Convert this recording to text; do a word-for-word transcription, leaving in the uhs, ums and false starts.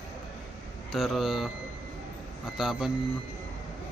तर आता आपण.